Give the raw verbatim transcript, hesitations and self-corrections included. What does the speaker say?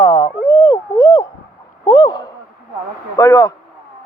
오, 오, 오. 빨리 와.